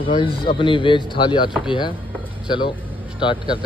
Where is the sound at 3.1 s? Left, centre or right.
Centre.